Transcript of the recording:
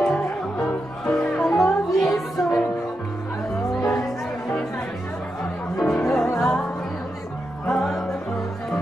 I love you so. I always will. In your eyes,